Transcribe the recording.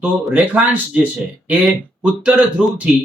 તો રેખાંશ જે છે એ ઉત્તર ધ્રુવથી.